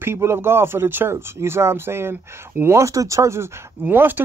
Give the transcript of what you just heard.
People of God, for the church. You see what I'm saying? Once the